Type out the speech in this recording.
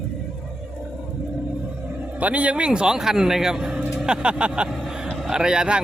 ตอนนี้ยังวิ่งสองคันนะครับ ระยะทาง